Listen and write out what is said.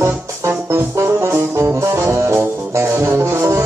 (no speech)